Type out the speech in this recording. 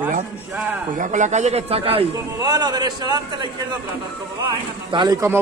Cuidado, cuidado con la calle que está caída. Como va, la derecha adelante, la izquierda atrás. Tal como va, ¿eh? Tal y como.